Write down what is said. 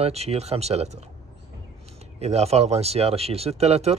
تشيل 5 لتر. إذا فرضا السيارة تشيل 6 لتر.